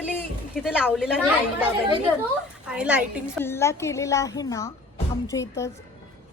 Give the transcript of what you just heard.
इथे लावलेला आहे आई बाबांनी आणि लाइटिंग सल्ला केलेला आहे ना आमच्या इथंच.